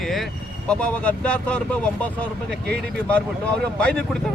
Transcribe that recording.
ಪಾಪ ಅವಾಗ 16,000 ರೂಪಾಯಿ, 9,000 ರೂಪಾಯಿಗೆ KDB ಮಾರ್ಬಿಟ್ಟು ಅವ್ರಿಗೆ ಬಾಯಿ ನೀರು ಕುಡಿತಾರೆ.